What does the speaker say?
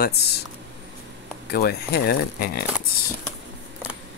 Let's go ahead and